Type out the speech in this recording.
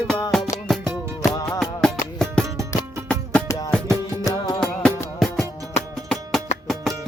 বন্ধু আগে জানি না। তুমি।